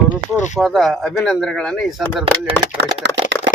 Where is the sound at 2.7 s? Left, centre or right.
Right.